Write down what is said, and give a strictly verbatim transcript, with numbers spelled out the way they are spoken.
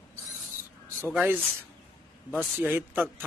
So guys, बस यही तक था।